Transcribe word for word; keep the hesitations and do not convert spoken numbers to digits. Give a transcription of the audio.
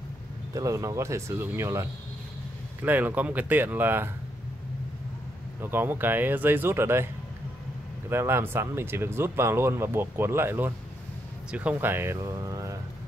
Tức là nó có thể sử dụng nhiều lần. Cái này nó có một cái tiện là nó có một cái dây rút ở đây, người ta làm sẵn, mình chỉ việc rút vào luôn và buộc cuốn lại luôn, chứ không phải.